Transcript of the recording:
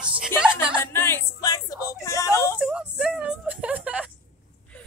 Giving them a nice flexible paddle. Two of them.